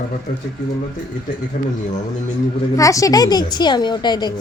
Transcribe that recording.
ব্যাপারটা হচ্ছে কি বলতো, এটা এখানে নিয়ম, আমাদের মেদিনীপুরে গেলে হ্যাঁ, সেটাই দেখছি আমি, ওটাই দেখছি।